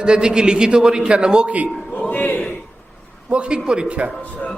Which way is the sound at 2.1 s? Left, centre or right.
Left.